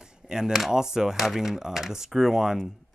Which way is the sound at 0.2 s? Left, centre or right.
Centre.